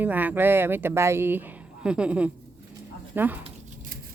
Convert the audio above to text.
มีหมากแล้วมีแต่ใบ เนาะ.